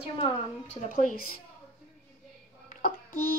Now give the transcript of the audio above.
Your mom to the police. Okay.